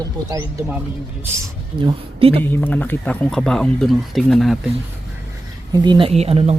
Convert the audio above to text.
Po tayo dumami yung views. Nyo. Dito may mga nakita akong kabaong dun, oh. Tingnan natin. Hindi na i-ano ng